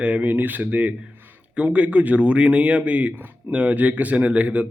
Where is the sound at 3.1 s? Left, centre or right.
Right.